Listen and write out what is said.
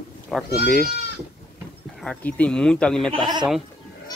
Para comer. Aqui tem muita alimentação.